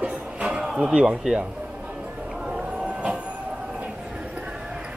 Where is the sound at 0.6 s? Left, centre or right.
Centre.